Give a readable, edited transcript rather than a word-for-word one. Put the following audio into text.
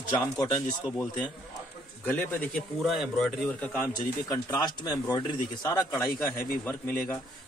जाम cotton जिसको बोलते हैं। गले पे देखिए पूरा एम्ब्रॉयडरी वर्क का काम, जरी पे कंट्रास्ट में एम्ब्रॉयडरी देखिए, सारा कढ़ाई का हैवी वर्क मिलेगा।